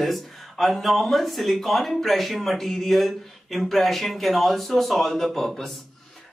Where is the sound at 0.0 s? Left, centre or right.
Centre.